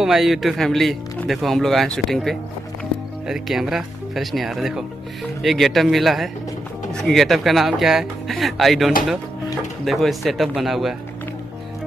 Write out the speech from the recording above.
My YouTube family, देखो हम लोग आए शूटिंग पे। अरे कैमरा फ्रेश नहीं आ रहा। देखो ये गेटअप मिला है, इसकी गेटअप का नाम क्या है I don't know. देखो इस सेटअप बना हुआ है।